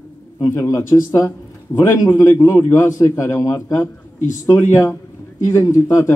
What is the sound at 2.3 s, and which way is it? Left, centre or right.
A man's voice, left.